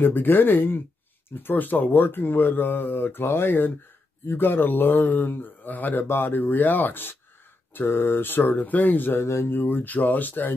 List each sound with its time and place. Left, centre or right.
0.0 s speech: left
9.2 s speech: left